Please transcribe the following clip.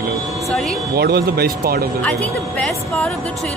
Sorry? What was the best part of the trailer? I think the best part of the trailer.